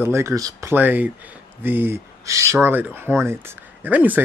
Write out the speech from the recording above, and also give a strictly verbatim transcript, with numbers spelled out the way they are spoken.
The Lakers played the Charlotte Hornets. And let me say